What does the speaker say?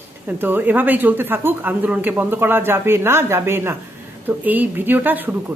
তো এভাবেই চলতে থাকুক, আন্দোলনকে বন্ধ করা যাবে না, যাবে না। তো এই ভিডিওটা শুরু করি।